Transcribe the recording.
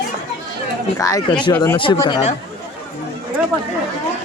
पण काय करशील आता, नशीब खराब.